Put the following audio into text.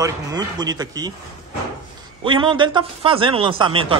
Muito bonito aqui. O irmão dele tá fazendo um lançamento.